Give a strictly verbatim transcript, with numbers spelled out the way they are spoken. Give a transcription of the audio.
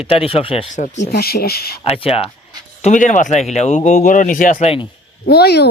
ইত্যাদি সব শেষ। এটা শেষ। আচ্ছা, তুমি যেন বাঁচলাই খিলা, ও ঘরের নিচে আসলাই নি? ওই।